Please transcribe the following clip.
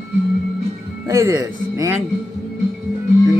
Look at this, man.